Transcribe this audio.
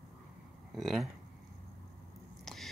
There.